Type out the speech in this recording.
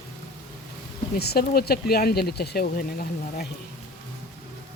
मी सर्व चकली अंजलीच्या शेवघाने घालणार आहे.